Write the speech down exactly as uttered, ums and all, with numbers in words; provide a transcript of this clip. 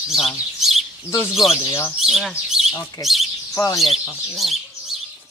Da. Do zgode, ja? Da. Ok. Hvala lijepa. Da.